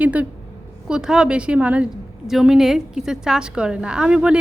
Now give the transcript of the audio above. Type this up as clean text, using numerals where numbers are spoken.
কিন্তু কোথাও বেশি মানুষ জমিনে কিছু চাষ করে না। আমি বলি।